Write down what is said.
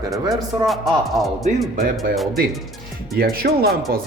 Реверсора АА1 ББ1. Якщо лампа